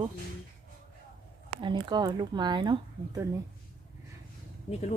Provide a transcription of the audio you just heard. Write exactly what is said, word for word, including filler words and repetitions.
อันนี้ก็ลูกไม้เนาะต้นนี้ นี่ก็ลูก